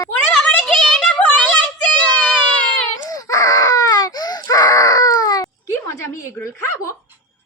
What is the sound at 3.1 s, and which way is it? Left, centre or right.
Baby cry, left.